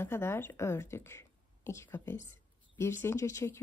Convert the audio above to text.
Kadar ördük. 2 kafes, bir zincir çekiyoruz.